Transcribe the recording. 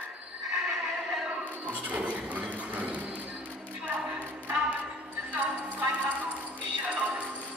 Who's talking? Why are you crying? Well, Albert, my uncle Sherlock.